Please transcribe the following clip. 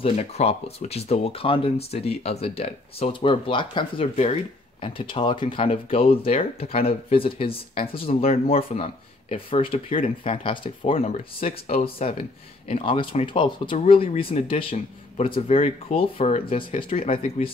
The Necropolis, which is the Wakandan city of the dead. So it's where Black Panthers are buried, and T'Challa can kind of go there to kind of visit his ancestors and learn more from them. It first appeared in Fantastic Four number 607 in August 2012, so it's a really recent addition, but it's a very cool for this history, and I think we